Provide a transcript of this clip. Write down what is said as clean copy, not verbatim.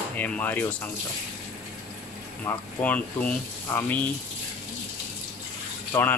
हें मारियो सांगता. म्हाक कोण तूं आमी तोंडा.